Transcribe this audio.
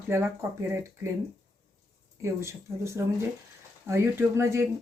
आपल्याला copyright claim येऊ शकतो. दुसरं म्हणजे यूट्यूबनं जे